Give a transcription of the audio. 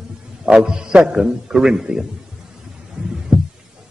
of 2 Corinthians.